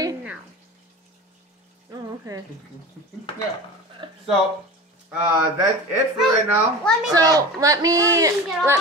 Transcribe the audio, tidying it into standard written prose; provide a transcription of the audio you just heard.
No. Oh, okay. Yeah. So, that's it for right now. So let me.